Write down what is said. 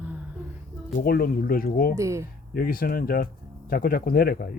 요걸로 눌러주고 네. 여기서는 이제 자꾸 자꾸 내려가.